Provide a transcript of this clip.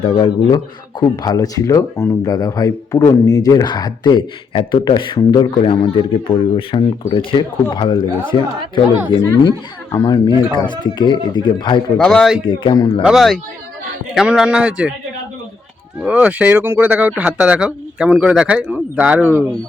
দাবারগুলো খুব ভালো ছিল। অনুপ দাদাভাই পুরো নিজের হাতে এতটা সুন্দর করে আমাদেরকে পরিবেশন করেছে, খুব ভালো লেগেছে। চলো জেনে নিই আমার মেয়ের কাছ থেকে, এদিকে ভাইপোর কাছ থেকে কেমন লাগলো। বাবাই, কেমন রান্না হয়েছে? ও সেই রকম করে দেখাও, একটু হাতটা দেখাও কেমন করে দেখাই। ও দারুণ।